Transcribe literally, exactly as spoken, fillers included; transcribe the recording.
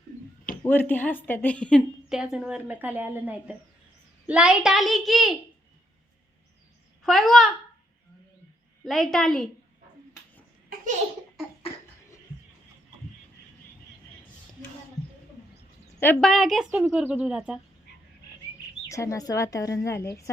वरती हसत्या ते, ते अजून वरनं खाली आलं नाही तर. लाईट आली की, होय वा, लाईट आली. तर बाळा, गॅस कमी करू का दुधाचा? छान असं वातावरण झालंय.